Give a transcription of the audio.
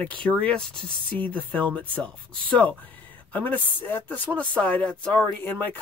Curious to see the film itself. So I'm going to set this one aside. It's already in my